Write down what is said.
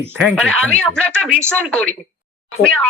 মানে আমি আপনারটা ভীষণ করি। আপনি।